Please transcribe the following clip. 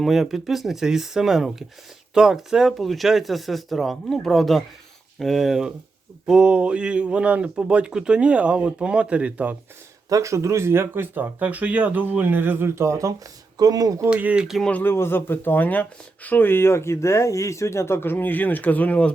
Моя підписниця із Семеновки. Так, це, виходить, сестра. Ну, правда, і вона по батьку то ні, а от по матері так. Так що, друзі, якось так. Так що я довольний результатом. Кому в кого є які, можливо, запитання, що і як іде. І сьогодні також мені жіночка дзвонила з